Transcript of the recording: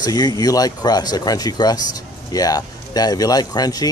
So you like crust, a crunchy crust? Yeah. That if you like crunchy,